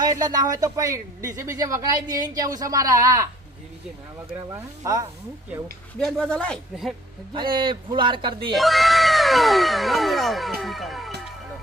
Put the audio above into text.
એટલે ના હોય તો પછી ડીજે બીજે વગડાઈ દે એમ કેવું છે મારા. હા. જે બીજે ના વગરાવા. હા. હું કેવું? બેન બધા લાય. અરે ફૂલહાર કરી દઈએ. ના મેળાવો.